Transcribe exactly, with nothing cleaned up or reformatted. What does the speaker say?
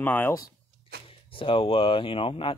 miles. So, uh, you know, not